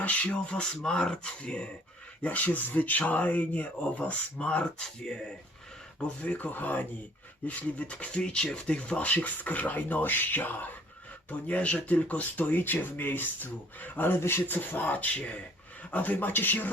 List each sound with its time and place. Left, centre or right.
0.0 s speech: left
0.8 s speech: centre
5.0 s speech: centre
6.1 s speech: left
7.4 s speech: left
14.2 s speech: left